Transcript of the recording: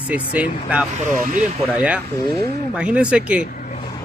60 Pro. Miren por allá. Imagínense que